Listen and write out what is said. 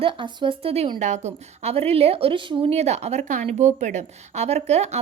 അസ്വസ്ഥതയുണ്ടാക്കും. അവരിൽ ഒരു ശൂന്യത അവർക്ക് അനുഭവപ്പെടും. അവർക്ക്.